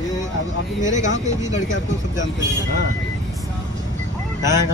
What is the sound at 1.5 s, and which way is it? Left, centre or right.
Speech, left.